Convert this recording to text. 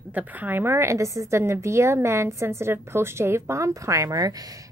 The primer, and this is the Nivea Men Sensitive Post-Shave Balm Primer.